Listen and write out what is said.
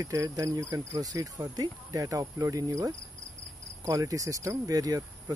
Then you can proceed for the data upload in your quality system where you are.